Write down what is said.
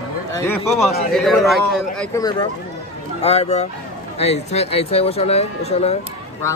Yeah, football season. Ain't that right, Caleb? Hey, come here, bro. All right, bro. Hey, Tay, what's your name? What's your name?